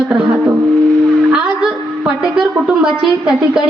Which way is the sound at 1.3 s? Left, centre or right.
Centre.